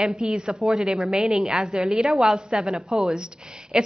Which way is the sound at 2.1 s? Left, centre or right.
Centre.